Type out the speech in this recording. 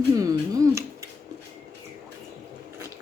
หือ